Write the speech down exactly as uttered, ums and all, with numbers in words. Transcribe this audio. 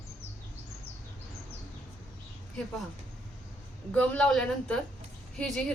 हे पहा, गम लावल्यानंतर ही जी.